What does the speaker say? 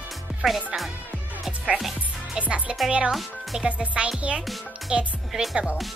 For this phone, it's perfect. It's not slippery at all because the side here, it's grippable.